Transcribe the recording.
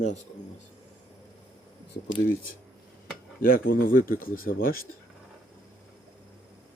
М'яско у нас. Все, подивіться, як воно випеклося, бачите?